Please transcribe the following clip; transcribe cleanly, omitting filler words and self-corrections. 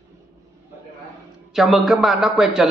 Chào mừng các bạn đã quay trở.